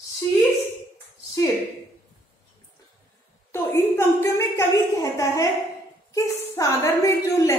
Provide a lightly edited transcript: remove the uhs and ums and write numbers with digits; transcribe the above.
शीश शिर। तो इन पंक्तियों में कवि कहता है कि सागर में जो